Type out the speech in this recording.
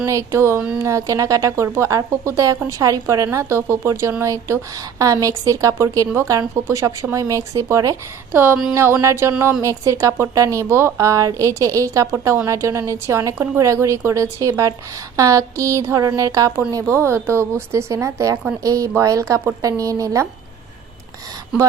একটু কেনাকাটা করব। আর ফুপু তো এখন শাড়ি পরে না, তো ফুপুর জন্য একটু মেক্সির কাপড় কিনবো, কারণ ফুপু সবসময় মেক্সি পরে। তো ওনার জন্য মেক্সির কাপড়টা নিব। আর এই যে এই কাপড়টা ওনার জন্য নিচ্ছি। অনেকক্ষণ ঘোরাঘুরি করেছি, বাট কি ধরনের কাপড় নেব তো বুঝতেছি না। তো এখন এই বয়েল কাপড়টা নিয়ে নিলাম।